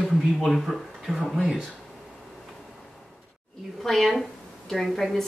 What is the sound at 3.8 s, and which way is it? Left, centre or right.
Speech, centre.